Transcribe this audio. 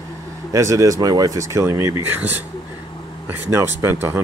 As it is, my wife is killing me because I've now spent